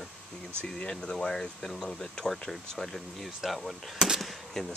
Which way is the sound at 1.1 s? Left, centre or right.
Centre.